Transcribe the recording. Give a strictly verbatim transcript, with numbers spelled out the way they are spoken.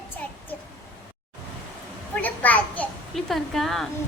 சட்டு புளிப்பாக்கு. புளிப்பா இருக்கா?